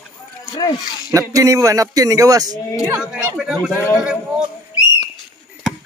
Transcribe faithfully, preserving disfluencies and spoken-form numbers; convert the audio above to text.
Napkin ni ba? Napkin ni gawas.